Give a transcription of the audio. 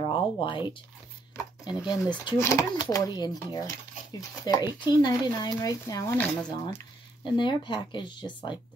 They're all white. And again, there's 240 in here. They're $18.99 right now on Amazon. And they are packaged just like